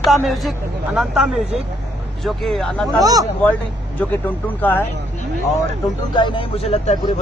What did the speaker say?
अनंता music जो कि अनंता music world जो कि टुनटुन का है, और टुनटुन का ही नहीं, मुझे लगता है पूरे।